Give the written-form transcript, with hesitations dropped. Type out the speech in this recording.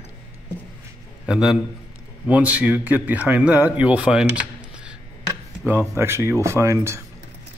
And then once you get behind that, you will find, well, actually you will find